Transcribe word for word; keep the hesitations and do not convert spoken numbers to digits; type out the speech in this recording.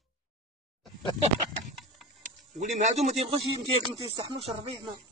قول لهم هادو ما تيبغوش، ما تيستحملوش الربيع ما.